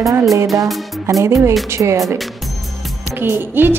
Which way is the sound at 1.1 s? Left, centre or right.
Right.